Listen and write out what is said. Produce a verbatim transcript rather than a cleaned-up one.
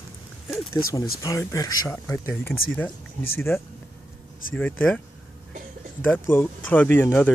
This one is probably better shot right there. You can see that? Can you see that? See right there? That will probably be another.